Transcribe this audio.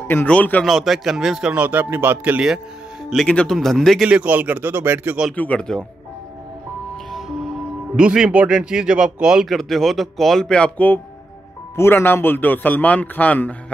Enrol करना होता है, कन्विंस करना होता है अपनी बात के लिए। लेकिन जब तुम धंधे के लिए कॉल करते हो तो बैठ के कॉल क्यों करते हो? दूसरी इंपॉर्टेंट चीज, जब आप कॉल करते हो तो कॉल पे आपको पूरा नाम बोलते हो, सलमान खान।